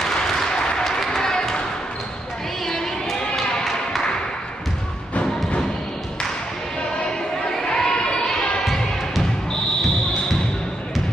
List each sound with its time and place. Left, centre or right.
0.0 s a sound: centre
2.6 s crowd: centre
7.4 s crowd: centre